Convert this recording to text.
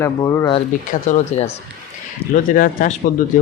বরুড়ার বিখ্যাত লতিরাজ। লতিরাজ চাষ পদ্ধতি।